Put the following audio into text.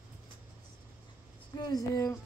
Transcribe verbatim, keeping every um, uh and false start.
Excuse.